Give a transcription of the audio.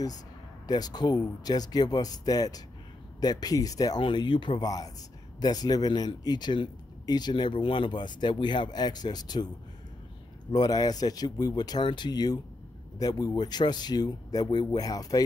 That's cool. Just give us that peace that only you provides, that's living in each and every one of us, that we have access to. Lord, I ask that we would turn to you, that we would trust you, that we would have faith.